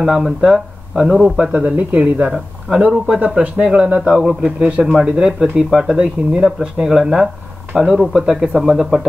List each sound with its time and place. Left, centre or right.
0.0 s speech: centre
1.4 s speech: right; by 9.0 s centre